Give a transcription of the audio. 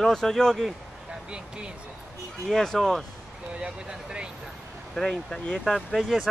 El oso yogi. También 15. ¿Y esos? Los ya cuestan 30. 30. ¿Y esta belleza?